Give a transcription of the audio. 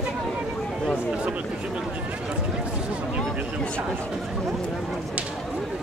Tak samo jak pójdziemy ludzi do śpiewarki, to sam nie wybierzemy.